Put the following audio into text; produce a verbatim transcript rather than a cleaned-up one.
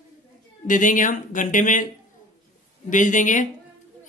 दे देंगे हम, घंटे में भेज देंगे।